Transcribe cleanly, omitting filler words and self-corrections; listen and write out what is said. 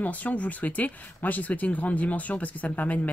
Dimension que vous le souhaitez. Moi, j'ai souhaité une grande dimension parce que ça me permet de mettre